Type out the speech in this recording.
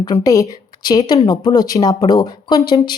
ఉంటుంటే చేతులు నొప్పులు వచ్చినప్పుడు కొంచెం.